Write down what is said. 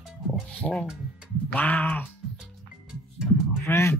Oh, wow. Friend.